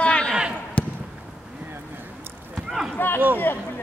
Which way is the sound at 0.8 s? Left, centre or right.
Left.